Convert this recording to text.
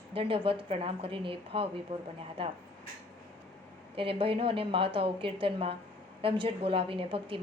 દંડવત પ્રણામ કરીને ભાવ વિભોર બન્યા હતા. ત્યારે બહેનો અને માતાઓ કીર્તનમાં રમઝટ બોલાવીને ભક્તિ.